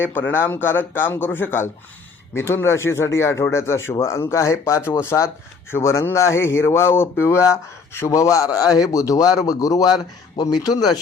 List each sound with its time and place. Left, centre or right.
0.0 s a man's voice: left